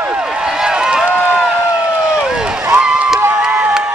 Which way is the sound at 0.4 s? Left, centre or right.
Centre.